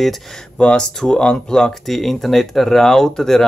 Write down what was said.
Did was to unplug the internet router. The